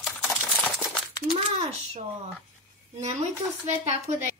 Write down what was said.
Mašo, nemoj to sve tako da.